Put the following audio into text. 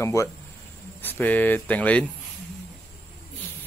Buat spare tank lain.